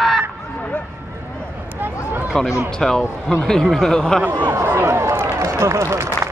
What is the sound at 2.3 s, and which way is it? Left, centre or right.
Speech, centre.